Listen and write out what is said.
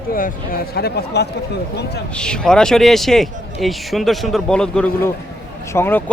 5.5 plus করতে হবে, 50। সরাসরি এসে এই সুন্দর সুন্দর বলদ গরুগুলো সংগ্রহ।